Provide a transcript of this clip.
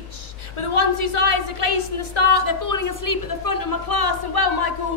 But the ones whose eyes are glazed from the start, they're falling asleep at the front of my class. And well, Michael,